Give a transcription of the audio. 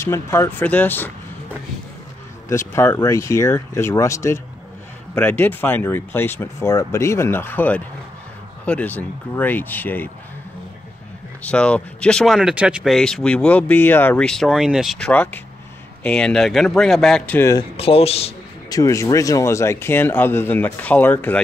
Part for this. This part right here is rusted, but I did find a replacement for it. But even the hood is in great shape. So just wanted to touch base. We will be restoring this truck and going to bring it back to close to as original as I can, other than the color, because I